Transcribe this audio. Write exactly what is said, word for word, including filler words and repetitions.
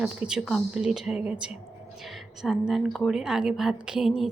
সব কিছু কমপ্লিট হয়ে গেছে। স্নান করে আগে ভাত খেয়ে নিয়ে।